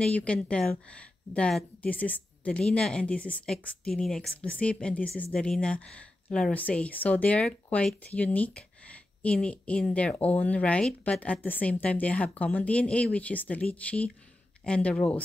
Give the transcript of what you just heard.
You can tell that this is Delina and this is Delina Exclusif and this is Delina La Rosee. So they're quite unique in their own right, but at the same time they have common DNA, which is the lychee and the rose.